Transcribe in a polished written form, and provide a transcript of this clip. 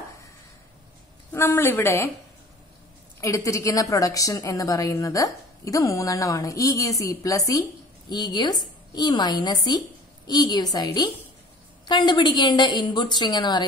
നമ്മളിവിടെ എടുത്തിരിക്കുന്ന പ്രൊഡക്ഷൻ എന്ന് പറയുന്നത് ഇത് മൂന്നെണ്ണമാണ്. E gives E plus E, E gives E minus E, E gives ID. കണ്ടുപിടിക്കേണ്ട input string എന്ന് പറയുന്നത്.